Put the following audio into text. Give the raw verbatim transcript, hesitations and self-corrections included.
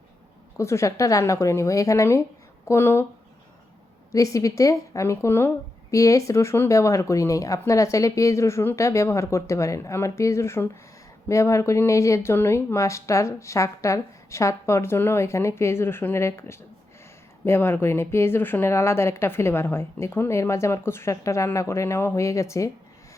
কচু শাকটা রান্না করে নিব। এখানে আমি কোনো রেসিপিতে আমি কোনো পেঁয়াজ রসুন ব্যবহার করি নাই। আপনারা চাইলে পেঁয়াজ রসুনটা ব্যবহার করতে পারেন। আমার পেঁয়াজ রসুন ব্যবহার করি নাই এর জন্যই মাছটার শাকটার স্বাদ পাওয়ার জন্য এখানে পেঁয়াজ রসুনের এক ব্যবহার করি নাই। পেঁয়াজ রসুনের আলাদা একটা ফ্লেভার হয়। দেখুন, এর মাঝে আমার কচু শাকটা রান্না করে নেওয়া হয়ে গেছে।